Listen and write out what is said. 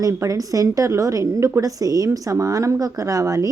Important. సెంటర్లో రెండు కూడా సేమ్ సమానంగా రావాలి.